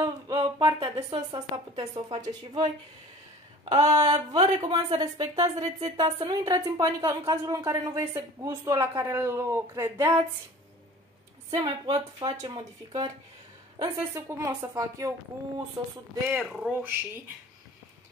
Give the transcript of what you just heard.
Partea de sos, asta puteți să o faceți și voi. Vă recomand să respectați rețeta, să nu intrați în panică în cazul în care nu vă iese gustul ăla care îl credeați. Se mai pot face modificări, în sensul cum o să fac eu cu sosul de roșii.